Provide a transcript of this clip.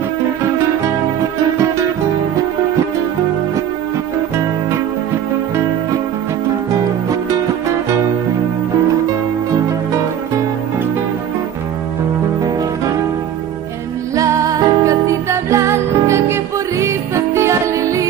En la casita blanca que por risas tía Lili.